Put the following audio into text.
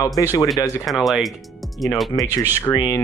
Basically what it does, it kind of like, you know, makes your screen